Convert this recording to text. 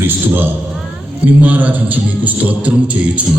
క్రీస్తువా, మిమ్మారాధించి మీకు స్తోత్రము చేయుచున్నాము.